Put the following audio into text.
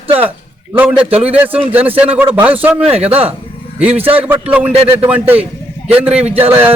లో ఉండే తెలుగుదేశం, జనసేన కూడా భాగస్వామ్యమే కదా. ఈ విశాఖపట్నంలో ఉండేటటువంటి కేంద్రీయ విద్యాలయ.